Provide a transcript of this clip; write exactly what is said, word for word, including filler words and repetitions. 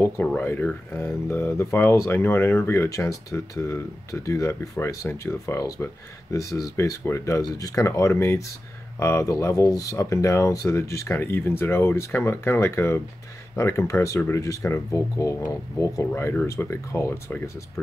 VocalRider, and uh, the files, I know I never get a chance to, to, to do that before I sent you the files, but this is basically what it does. It just kind of automates uh, the levels up and down so that it just kind of evens it out. It's kind of kind of like a, not a compressor, but it just kind of vocal, well, vocal rider is what they call it, so I guess it's pretty